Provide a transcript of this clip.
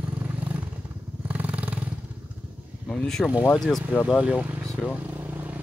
Ну ничего, молодец, преодолел. Все.